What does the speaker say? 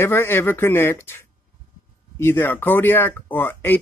Never ever connect either a Kodiac or